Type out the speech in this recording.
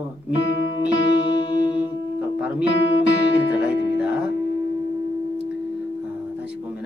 미미, 바로 미미 이렇게 들어가야 됩니다. 다시 보면은.